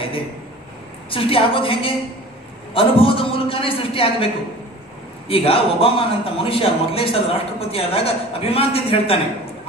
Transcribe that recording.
ಇದೆ. ಸೃಷ್ಟಿ ಆಗೋದು ಹೆಂಗೆ? ಅನುಭವದ ಮೂಲಕನೇ ಸೃಷ್ಟಿ ಆಗಬೇಕು. ಈಗ ಒಬಾಮನಂತ ಮನುಷ್ಯ ಮೊದಲೇ ಸಲ ರಾಷ್ಟ್ರಪತಿ ಆದಾಗ ಅಭಿಮಾನದಿಂದ ಹೇಳ್ತಾನೆ.